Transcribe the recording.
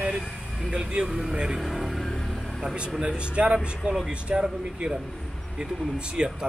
Merit, tinggal dia belum merit. Tapi sebenarnya secara psikologi, secara pemikiran itu belum siap.